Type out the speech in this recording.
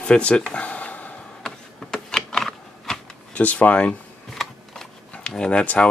Fits it just fine, and that's how